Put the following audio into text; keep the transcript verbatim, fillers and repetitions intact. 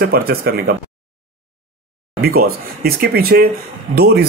Purchase करने का, because इसके पीछे दो रीजन।